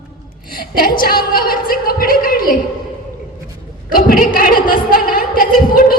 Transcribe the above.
त्यांच्या अंगावरचे कपडे काढले. कपडे काढत असताना त्याचे फोटो.